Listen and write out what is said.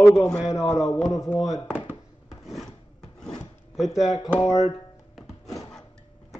Logo Man auto, 1 of 1. Hit that card.